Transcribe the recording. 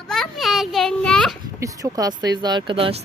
Babam nerede ne? Biz çok hastayız arkadaşlar.